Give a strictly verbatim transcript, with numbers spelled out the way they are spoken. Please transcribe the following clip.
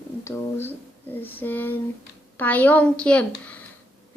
Duzyn pająkiem.